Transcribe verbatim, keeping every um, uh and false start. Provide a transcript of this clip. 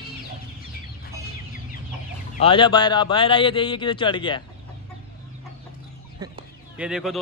आजा बाहर, आ बाहर आइए, देखिए किधर चढ़ गया। ये देखो।